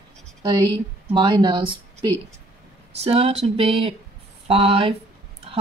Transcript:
A minus B. So to be 5.